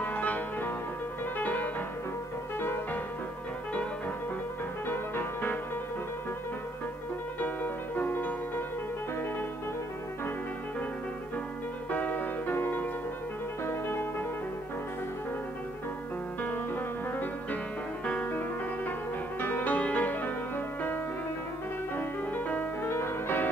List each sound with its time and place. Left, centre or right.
0.0 s music: left
4.8 s music: left
7.3 s music: left
11.9 s music: left
18.0 s music: centre
19.4 s music: left
22.8 s music: left